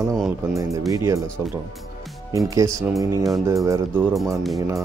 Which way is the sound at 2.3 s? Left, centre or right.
Centre.